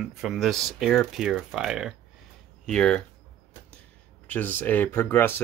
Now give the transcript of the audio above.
From this air purifier here, which is a Progressive.